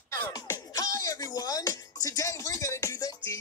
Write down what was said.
Hi, everyone. Today we're going to do the